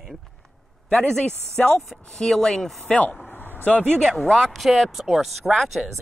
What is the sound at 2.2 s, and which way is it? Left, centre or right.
Speech, centre.